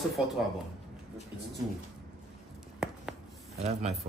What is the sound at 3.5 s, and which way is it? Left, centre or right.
Speech, right.